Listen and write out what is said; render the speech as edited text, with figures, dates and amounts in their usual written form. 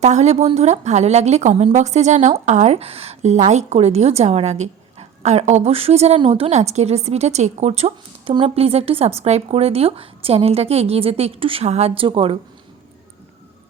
তাহলে বন্ধুরা, ভালো লাগলে কমেন্ট বক্সে জানাও আর লাইক করে দিও যাওয়ার আগে। আর অবশ্যই যারা নতুন আজকের রেসিপিটা চেক করছো, তোমরা প্লিজ একটু সাবস্ক্রাইব করে দিও, চ্যানেলটাকে এগিয়ে যেতে একটু সাহায্য করো।